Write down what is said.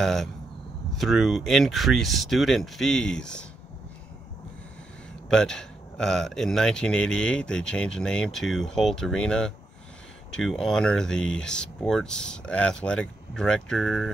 Through increased student fees. But in 1988, they changed the name to Holt Arena to honor the sports athletic director.